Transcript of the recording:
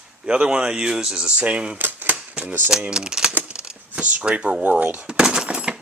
The other one I use is the same in the same scraper world.